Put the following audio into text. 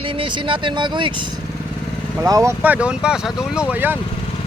Linisin natin mga gawiks. Malawak pa, doon pa sa dulo, ayan.